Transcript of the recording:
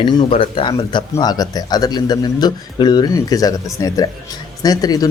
ಶೈನಿಂಗ್ನು ಬರುತ್ತೆ, ಆಮೇಲೆ ದಪ್ಪನೂ ಆಗುತ್ತೆ. ಅದರಿಂದ ನಿಮ್ಮದು ಇಳುವರಿ ಇನ್ಕ್ರೀಸ್ ಆಗುತ್ತೆ ಸ್ನೇಹಿತರೆ. ಸ್ನೇಹಿತರೆ, ಇದು.